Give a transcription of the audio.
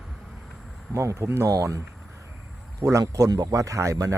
ม่องผมนอน ผู้ลังคนบอกว่าถ่ายบรรยา